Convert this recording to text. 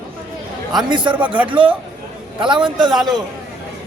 आम्ही सर्व घडलो, कलावंत झालो.